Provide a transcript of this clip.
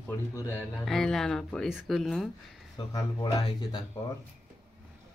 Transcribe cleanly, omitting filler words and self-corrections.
ପଢ଼ି କରି ଆଇଲାନ। ଆଇଲାନ ସ୍କୁଲନୁ। ସକାଲ ପଢ଼ା ହେଇଛେ ତାକର୍।